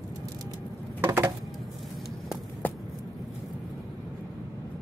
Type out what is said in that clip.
(no speech)